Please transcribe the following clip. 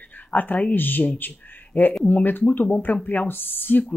Atrair gente. É um momento muito bom para ampliar o ciclo.